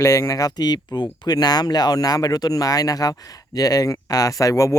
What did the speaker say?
ปลงนะครับที่ปลูกพืชน้ำแล้วเอาน้ำไปรดต้นไม้นะครับแยงใส่หัวบัว